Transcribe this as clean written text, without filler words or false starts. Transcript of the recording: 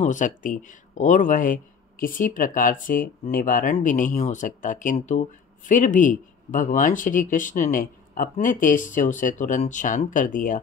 हो सकती और वह किसी प्रकार से निवारण भी नहीं हो सकता, किंतु फिर भी भगवान श्री कृष्ण ने अपने तेज से उसे तुरंत शांत कर दिया।